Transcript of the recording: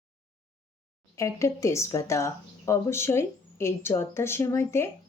একটা তেজপাতা। অবশ্যই এই জর্দা সেমাইতে।